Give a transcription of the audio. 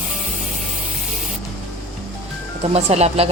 आता मसाला आपला.